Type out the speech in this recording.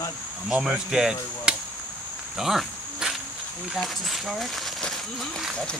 I'm almost dead. Darn. Are we back to start? Mm-hmm.